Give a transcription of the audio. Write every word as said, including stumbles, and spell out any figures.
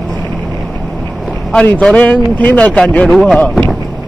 啊，你昨天听的感觉如何？